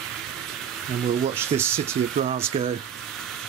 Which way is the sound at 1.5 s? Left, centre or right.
Centre.